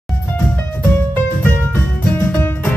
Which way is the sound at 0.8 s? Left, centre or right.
Left.